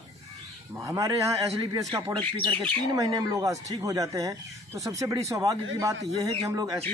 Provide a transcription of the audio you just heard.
हमारे यहाँ SLPS का प्रोडक्ट पी करके 3 महीने में लोग आज ठीक हो जाते हैं। तो सबसे बड़ी सौभाग्य की बात यह है कि हम लोग।